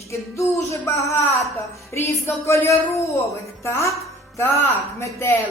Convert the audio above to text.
Дуже багато, різнокольорових, так? Так, метелики.